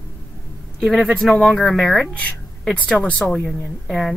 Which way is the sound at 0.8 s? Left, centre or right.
Centre.